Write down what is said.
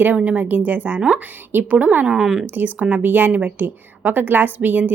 ఉండి మగ్గించేసాను. ఇప్పుడు మనం తీసుకున్న బియ్యాన్ని బట్టి ఒక గ్లాస్ బియ్యం.